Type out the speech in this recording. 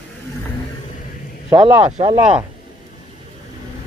Sala, sala.